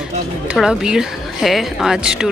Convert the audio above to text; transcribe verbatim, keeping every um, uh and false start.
थोड़ा भीड़ है आज।